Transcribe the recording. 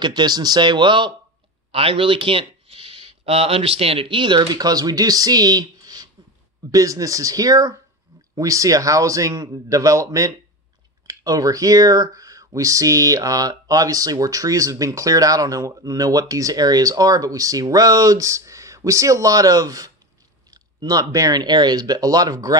At this and say, well, I really can't understand it either, because we do see businesses here. We see a housing development over here. We see, obviously, where trees have been cleared out. I don't know what these areas are, but we see roads. We see a lot of, not barren areas, but a lot of grass.